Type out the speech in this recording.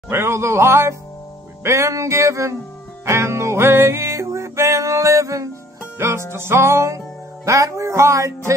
Well, the life we've been given and the way we've been living, just a song that we write.